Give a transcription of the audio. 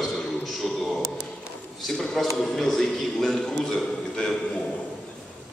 Скажу щодо... Всі прекрасно зрозуміли, за який Land Cruiser йде мова.